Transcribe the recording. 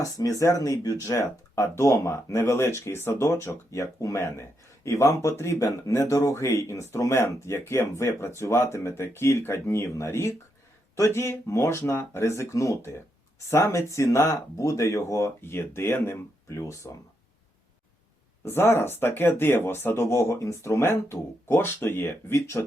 Мізерний бюджет, а дома невеличкий садочок, як у мене, і вам потрібен недорогий інструмент, яким ви працюватимете кілька днів на рік, тоді можна ризикнути. Саме ціна буде його єдиним плюсом. Зараз таке диво садового інструменту коштує від